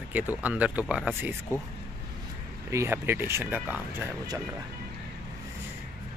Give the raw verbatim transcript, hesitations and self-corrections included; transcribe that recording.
के तो अंदर दोबारा से इसको रिहेबिलिटेशन का काम जो है वो चल रहा है।